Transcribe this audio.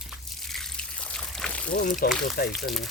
โอ้ มันสองตัวใส่ตัวนี้